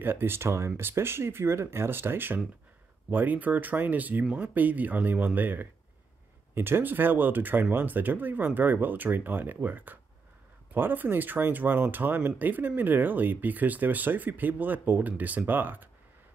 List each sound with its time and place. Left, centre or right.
0.0 s speech: right